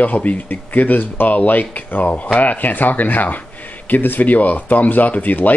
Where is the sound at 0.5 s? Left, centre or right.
Left.